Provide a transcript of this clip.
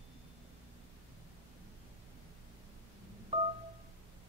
(no speech)